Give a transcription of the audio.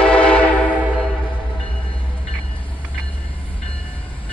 (no speech)